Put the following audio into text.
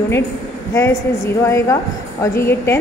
Unit है इसलिए 0 आएगा और जी ये 10।